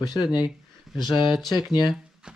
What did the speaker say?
Pośredniej, że cieknie.